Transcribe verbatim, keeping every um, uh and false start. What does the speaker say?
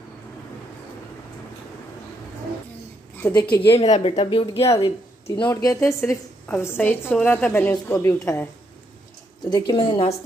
तो देखिए ये मेरा बेटा भी उठ गया और तीनों उठ गए थे, सिर्फ अब सईद सो रहा था, मैंने उसको भी उठाया। तो देखिए मैंने नाश्ता।